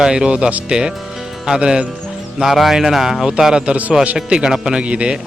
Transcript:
ಇರೋದು ಅಷ್ಟೇ. ಆದರೆ ನಾರಾಯಣನ ಅವತಾರ ಧರಿಸುವ ಶಕ್ತಿ ಗಣಪನಿಗಿದೆ.